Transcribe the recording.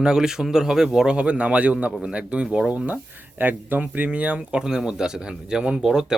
ওড়নাগুলি সুন্দর হবে, বড় হবে, নামাজি ওড়না পাবেন, একদমই বড় ওড়না, একদম প্রিমিয়াম কটনের মধ্যে আছে। দেখেন যেমন বড়।